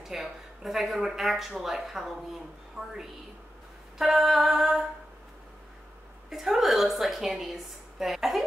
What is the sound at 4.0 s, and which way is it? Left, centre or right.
Speech, centre.